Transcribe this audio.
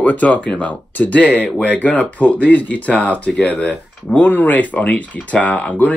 We're talking about. Today we're going to put these guitars together, one riff on each guitar. I'm going to